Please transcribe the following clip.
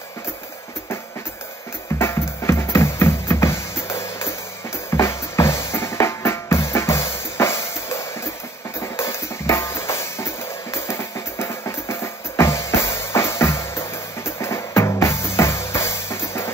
(no speech)